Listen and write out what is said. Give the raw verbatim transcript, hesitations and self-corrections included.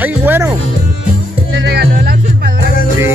Ay, güero. Le regaló la usurpadora. Sí.